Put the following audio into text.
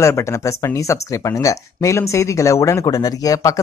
பட்டனை பிரஸ் பண்ணி சப்ஸ்கிரைப் பண்ணுங்க. மேலும் செய்திகளை உடனுக்குடன் அறிய பக்கத்துல.